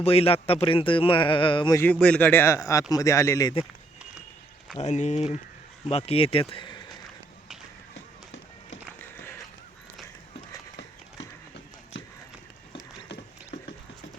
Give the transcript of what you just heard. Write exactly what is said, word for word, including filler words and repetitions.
बैल आत्तापर्यंत मा म्हणजे बैलगाड्या आतमध्ये आलेले आहेत आणि बाकी येतात.